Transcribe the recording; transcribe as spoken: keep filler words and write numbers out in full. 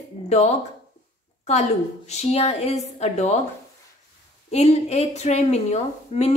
Dog, Kalu. Chien is a dog. Il est très mignon. Mignon.